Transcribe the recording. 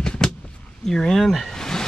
You're in.